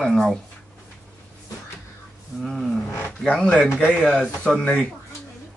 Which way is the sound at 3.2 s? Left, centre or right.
Centre.